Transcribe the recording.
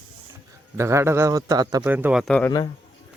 ढगाळ ढगाळ होतं आतापर्यंत वातावरण.